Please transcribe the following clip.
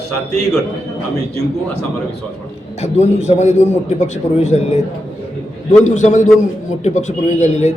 सातही गट आम्ही जिंकू असा मला विश्वास वाटतो. 2 दिवसामध्ये दोन मोठे पक्ष प्रवेश झालेले आहेत. 2 दिवसामध्ये दोन मोठे पक्ष प्रवेश झालेले आहेत.